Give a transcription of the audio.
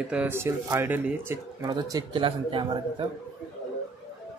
इथं self idol आहे. Check मला तर चेक केला असेल कॅमेरा तिथं.